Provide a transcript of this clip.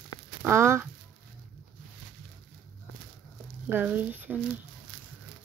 Oh, nggak bisa nih.